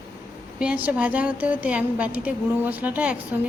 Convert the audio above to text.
পেঁয়াজটা ভাজা হতে হতে আমি বাটিতে গুঁড়ো মশলাটা একসঙ্গে।